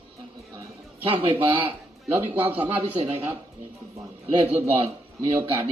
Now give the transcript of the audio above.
ช่างไฟฟ้าครับ ช่างไฟฟ้า แล้วมีความสามารถพิเศษอะไรครับ เล่นฟุตบอล เล่นฟุตบอล มีโอกาส